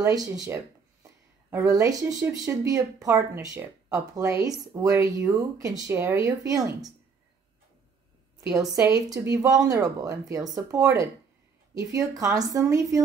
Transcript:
Relationship. A relationship should be a partnership, a place where you can share your feelings, feel safe to be vulnerable, and feel supported. If you're constantly feeling